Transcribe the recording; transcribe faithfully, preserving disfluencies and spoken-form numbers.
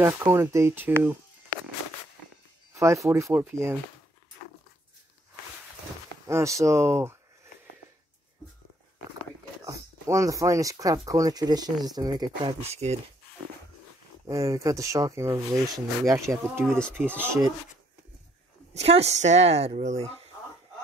Kona day two, five forty-four P M Uh, so, one of the finest crap Kona traditions is to make a crappy skid. Uh, we got the shocking revelation that we actually have to do this piece of shit. It's kinda sad, really.